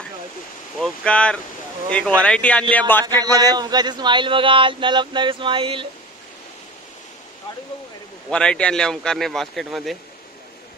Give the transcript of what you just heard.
ओमकार एक व्हरायटी आणली आहे बास्केटमध्ये. ओमकारची स्माईल बघा, न लपणारी स्माईल. व्हरायटी आणली आहे ओमकारने बास्केटमध्ये.